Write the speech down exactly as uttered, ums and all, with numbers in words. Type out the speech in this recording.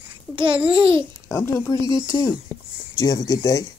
Good. I'm doing pretty good too. Did you have a good day?